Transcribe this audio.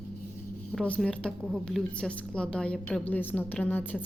Розмір такого блюдця складає приблизно 13.